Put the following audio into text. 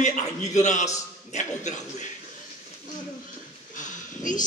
A nikdo nás neotravuje. Ano. Víš,